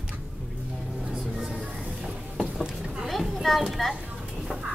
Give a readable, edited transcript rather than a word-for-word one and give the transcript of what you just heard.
上に参ります。